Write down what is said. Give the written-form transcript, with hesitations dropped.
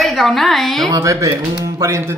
Habéis dado nada, ¿eh? Toma, Pepe, un pariente.